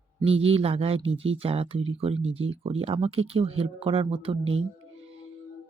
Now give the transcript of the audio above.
নিজেই লাগাই, নিজেই চারা তৈরি করে, নিজেই করি। আমাকে কেউ হেল্প করার মতো নেই।